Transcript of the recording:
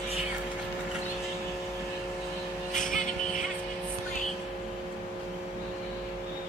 An enemy has been slain.